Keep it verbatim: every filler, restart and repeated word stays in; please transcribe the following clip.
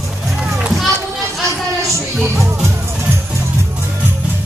თამუნა ყაზარაშვილი.